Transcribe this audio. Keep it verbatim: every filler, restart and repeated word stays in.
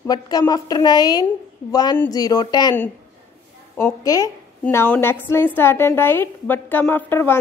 What come after nine? one, zero, ten. Okay. Now next line start and write. What come after one?